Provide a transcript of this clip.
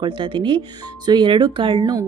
ಕೊಳ್ತಾ ಇದ್ದೀನಿ. ಸೊ ಎರಡು ಕಾಳನ್ನು.